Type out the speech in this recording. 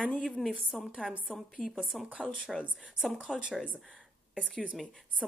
And even if sometimes some people, some cultures,